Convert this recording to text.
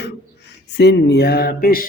Scene ইয়া পেশ।